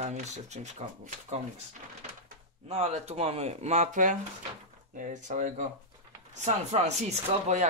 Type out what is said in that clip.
Jeszcze w czymś w komiks. No ale tu mamy mapę całego San Francisco, bo jak